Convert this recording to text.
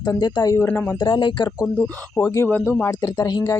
ತಂದೆ ತಾಯಿ ಇವ್ರನ್ನ ಮಂತ್ರಾಲಯಕ್ಕೆ ಕರ್ಕೊಂಡು ಹೋಗಿ ಬಂದು ಮಾಡ್ತಿರ್ತಾರೆ. ಹಿಂಗಾಗಿ.